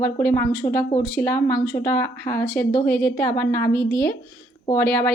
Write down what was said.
করে মাংসটা করছিলাম, মাংসটা সেদ্ধ হয়ে যেতে আবার নামিয়ে দিয়ে পরে আবার।